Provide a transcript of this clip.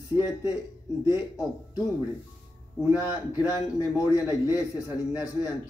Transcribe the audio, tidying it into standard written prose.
7 de octubre, una gran memoria en la iglesia San Ignacio de Antioquía.